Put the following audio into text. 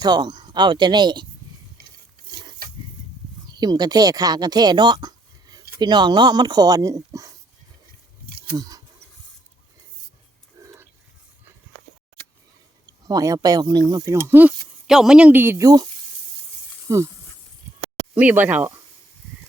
ทอง เอาแต่ใน หิมกันแท้ ข้างกันแท้เนาะ พี่น้องเนาะ มันขอน ห้อยเอาไปออกหนึ่งเนาะพี่น้อง เจ้ามันยังดีดอยู่ มีบ่เฒ่า